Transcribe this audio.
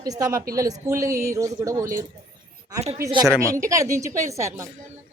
పంపిస్తా మా పిల్లలు స్కూల్ ఈ రోజు కూడా పోలేరు. ఆటో ఫీజు కట్టి ఇంటికాడ దించిపోయారు సార్ మాకు.